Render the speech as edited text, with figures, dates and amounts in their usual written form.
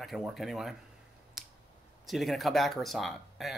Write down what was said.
Not going to work anyway. It's either going to come back or it's not.